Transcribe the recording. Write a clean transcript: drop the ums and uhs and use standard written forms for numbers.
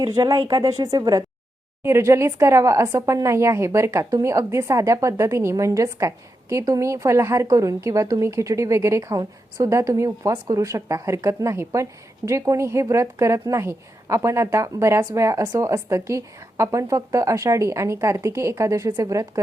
निर्जला एकादशीचे व्रत निर्जलीच करावा असं पण नाही आहे बरं का. तुम्ही अगदी साध्या पद्धतीने म्हणजेच काय की तुम्ही फलाहार करून किंवा तुम्ही खिचडी वगैरे खाऊन सुद्धा तुम्ही उपवास करू शकता, हरकत नाही. पण जे कोणी हे व्रत करत नाही, आपण आता बऱ्याच वेळा असं असतं की आपण फक्त आषाढी आणि कार्तिकी एकादशीचे व्रत.